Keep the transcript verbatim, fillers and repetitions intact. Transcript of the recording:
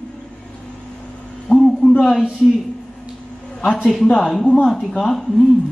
Guru kundai si Aceh ndai, gua mati kah? Nina.